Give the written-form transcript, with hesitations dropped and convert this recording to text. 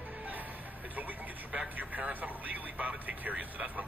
Until we can get you back to your parents, I'm legally bound to take care of you, so that's what I'm